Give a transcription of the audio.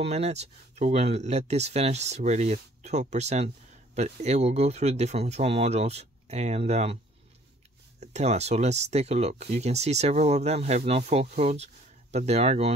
Minutes. So we're going to let this finish. It's already at 12%, but it will go through different control modules and tell us. So let's take a look. You can see several of them have no fault codes, but they are going.